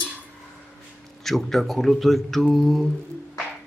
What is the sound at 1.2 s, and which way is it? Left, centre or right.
Speech, centre.